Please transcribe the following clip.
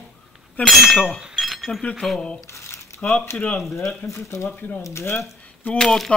팬필터가 필요한데, 요거.